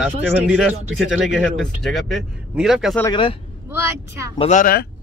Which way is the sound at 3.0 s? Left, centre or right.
Centre.